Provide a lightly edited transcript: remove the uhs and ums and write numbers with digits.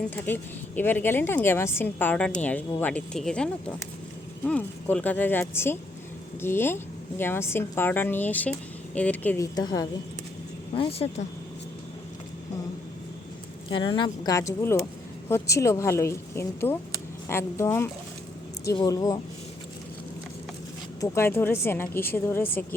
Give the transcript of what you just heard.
থাকলে এবার গেলে না গ্যামাক্সিন পাউডার নিয়ে আসবো বাড়ির থেকে, জানো তো। কলকাতায় যাচ্ছি, গিয়ে গ্যামাক্সিন পাউডার নিয়ে এসে এদেরকে দিতে হবে, বুঝেছো তো? কেননা গাছগুলো হচ্ছিল ভালোই, কিন্তু একদম কি বলবো, পোকায় ধরেছে না কিসে ধরেছে কি।